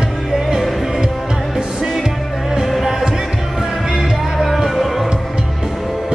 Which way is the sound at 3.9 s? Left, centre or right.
Centre.